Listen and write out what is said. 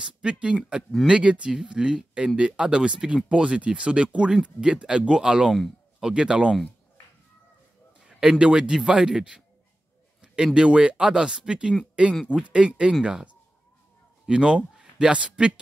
Speaking negatively and the other was speaking positive. So they couldn't go along or get along. And they were divided. And there were others speaking with anger. You know, they are speaking.